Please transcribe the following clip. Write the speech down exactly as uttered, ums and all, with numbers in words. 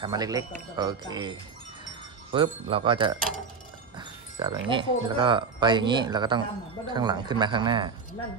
ทำมาเล็กๆ โอเค ปึ๊บเราก็จะ จับอย่างนี้ แล้วก็ไปอย่างนี้ เราก็ต้องข้างหลังขึ้นมาข้างหน้า นั่น